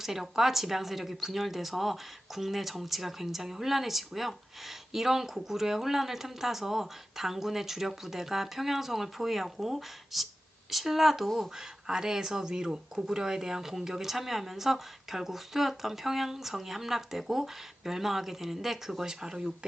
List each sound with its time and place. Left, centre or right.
0.0 s speech: centre
11.5 s speech: centre